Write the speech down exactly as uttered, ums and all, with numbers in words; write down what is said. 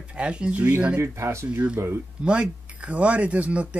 Passengers. three hundred passenger boat. My God, it doesn't look that.